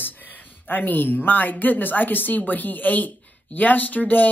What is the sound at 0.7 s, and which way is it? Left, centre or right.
Speech, left.